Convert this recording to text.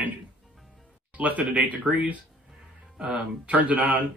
Engine. Left it at 8 degrees, turns it on.